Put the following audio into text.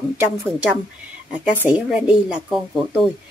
100% ca sĩ Randy là con của tôi.